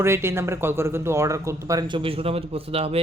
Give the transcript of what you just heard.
8 এই নাম্বারে কল করে কিন্তু অর্ডার করতে পারেন, 24 ঘন্টার মধ্যে পৌঁছে দেওয়া হবে।